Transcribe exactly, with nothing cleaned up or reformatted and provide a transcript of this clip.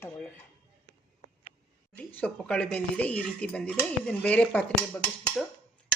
ತಗೊಳ್ಳೋಣ. ನೋಡಿ, ಸೊಪ್ಪು ಕಾಳು ಬೆಂದಿದೆ, ಈ ರೀತಿ ಬಂದಿದೆ. ಇದನ್ನು ಬೇರೆ ಪಾತ್ರೆಗೆ ಬಗ್ಗಿಸ್ಬಿಟ್ಟು.